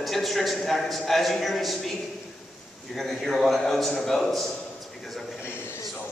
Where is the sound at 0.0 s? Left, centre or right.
Centre.